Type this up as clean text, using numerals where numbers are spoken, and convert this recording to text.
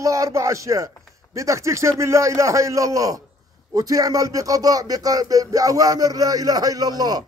الله أربع أشياء. بدك تكثر من لا إله إلا الله، وتعمل بقضاء بأوامر لا إله إلا الله.